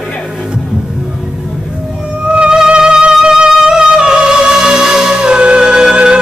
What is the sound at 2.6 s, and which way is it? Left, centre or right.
Music, centre.